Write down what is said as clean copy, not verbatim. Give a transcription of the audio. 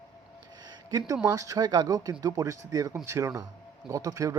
কিন্তু মাস 6 আগেও কিন্তু পরিস্থিতি এরকম ছিল না। গত ফেব্রুয়ারি।